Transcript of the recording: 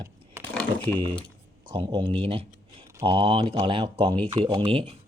ก็คือขององค์นี้นะ อ๋อ นึกออกแล้วกล่องนี้คือองค์นี้